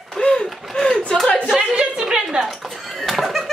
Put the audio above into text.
Sur J'aime Jessie Brenda.